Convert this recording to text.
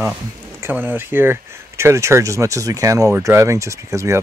Coming out here, we try to charge as much as we can while we're driving, just because we have